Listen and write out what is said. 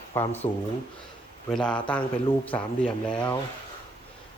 ความสูง เวลาตั้งเป็นรูปสามเหลี่ยมแล้ว